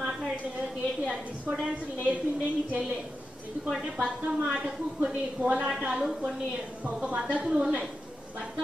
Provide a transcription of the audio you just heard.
మాట్లాడే కదా KTR, disco dance నేర్పిందే నీ చెల్లె. ఎందుకంటే బతుకమ్మ ఆటకు కొన్ని కోలాటాలు, కొన్ని ఒక పద్ధతులు ఉన్నాయి. బతుకమ్మ.